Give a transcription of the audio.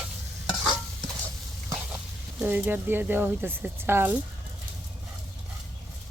তো এবার দিয়ে দেওয়া হইতেছে চাল।